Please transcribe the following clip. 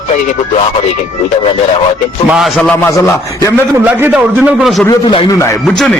কিন্তু দোয়া করি, কিন্তু এটা জানিয়ে রাখো কিন্তু। মাশাআল্লাহ মাশাআল্লাহ। এমনি তো মোল্লা কি এটা অরিজিনাল কোনো শরীয়তি লাইনও নাই, বুঝছো নি?